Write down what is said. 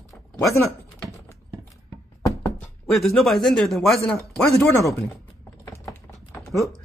Why is it not? Wait, if there's nobody's in there, then why is it not? Why is the door not opening? Huh?